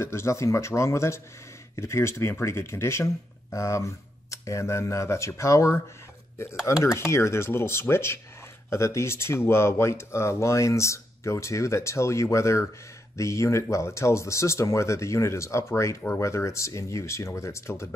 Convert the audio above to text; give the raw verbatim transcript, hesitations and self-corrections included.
There's nothing much wrong with it. It appears to be in pretty good condition. Um, and then uh, that's your power. Under here, there's a little switch uh, that these two uh, white uh, lines go to that tell you whether the unit, well, it tells the system whether the unit is upright or whether it's in use, you know, whether it's tilted